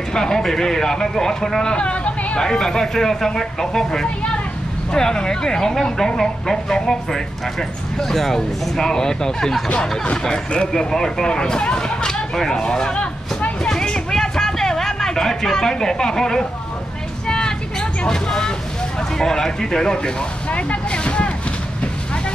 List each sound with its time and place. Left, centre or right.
0.1 s speech: centre
1.6 s speech: left
2.4 s speech: centre
10.7 s speech: centre; by 13.5 s left
13.7 s a sound: centre
17.3 s vehicle: centre
19.1 s speech: centre
20.4 s vehicle: left